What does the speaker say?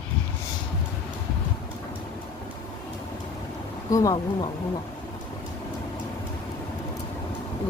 ঘুমাও ঘুমাও ঘুমাও।